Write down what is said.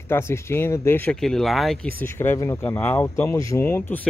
Que tá assistindo, deixa aquele like, se inscreve no canal. Tamo junto.